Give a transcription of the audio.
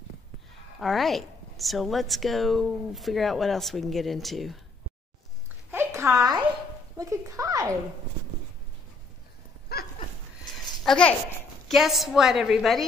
All right, so let's go figure out what else we can get into. Hey, Kai. Look at Kai. Okay, guess what, everybody?